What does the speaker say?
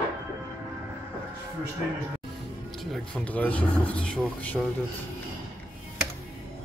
Ich verstehe nicht. Direkt von 30 auf 50 hochgeschaltet.